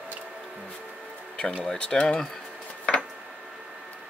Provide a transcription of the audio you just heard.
Turn the lights down.